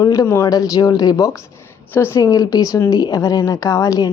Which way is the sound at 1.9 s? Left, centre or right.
Left.